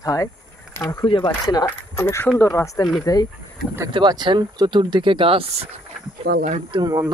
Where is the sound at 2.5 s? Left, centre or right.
Left.